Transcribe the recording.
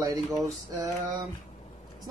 Lighting goes, it's